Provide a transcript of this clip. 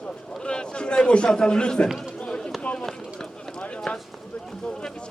Şurayı boşaltalım lütfen.